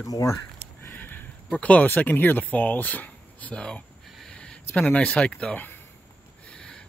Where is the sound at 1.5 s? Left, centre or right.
Centre.